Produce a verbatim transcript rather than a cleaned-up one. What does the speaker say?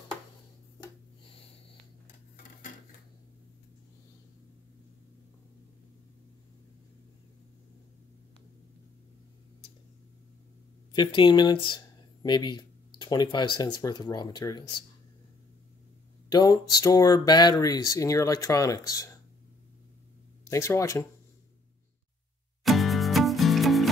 fifteen minutes, maybe twenty-five cents worth of raw materials. Don't store batteries in your electronics. Thanks for watching.